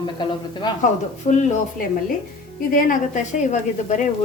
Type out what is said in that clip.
ಬೇಕಲ್ಲ ಪ್ರತಿಭಾ? ಹೌದು, full low ಫ್ಲೇಮಲ್ಲಿ. ಇದೇನಾಗುತ್ತೆ ಅಷ್ಟೇ, ಇವಾಗ ಇದು ಬರೀ.